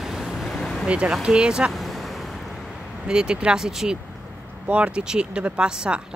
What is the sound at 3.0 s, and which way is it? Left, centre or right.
Speech, centre.